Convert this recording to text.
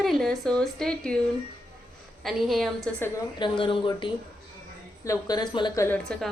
So stay tune. आणि हे आमचं सगळं रंगरंगोटी. लवकरच मला कलरचं काम.